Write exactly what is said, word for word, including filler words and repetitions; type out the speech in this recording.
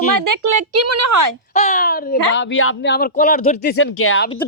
তোমায় দেখলে কি মনে হয়? আরে ভাবি, আপনি আমার কলার ধরতেছেন কে? আমি তো।